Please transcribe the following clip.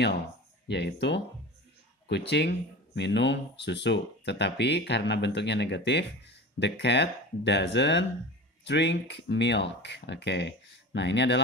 Yaitu kucing minum susu. Tetapi karena bentuknya negatif, the cat doesn't drink milk. Oke. Nah, ini adalah